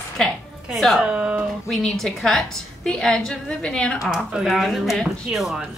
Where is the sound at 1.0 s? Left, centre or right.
Centre.